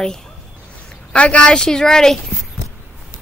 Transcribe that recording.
Alright guys, she's ready.